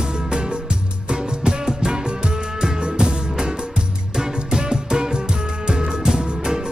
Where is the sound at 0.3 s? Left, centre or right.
Right.